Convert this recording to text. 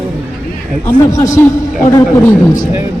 আমরা ফাঁসি অর্ডার করিয়ে দিয়েছি।